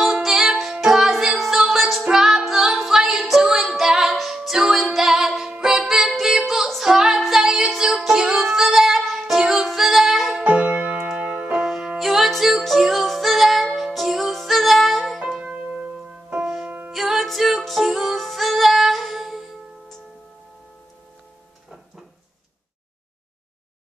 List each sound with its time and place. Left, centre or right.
0.0 s music: centre
6.4 s female singing: centre
7.2 s music: centre
10.4 s music: right
11.6 s music: centre
15.1 s music: centre
15.4 s music: right
16.3 s music: centre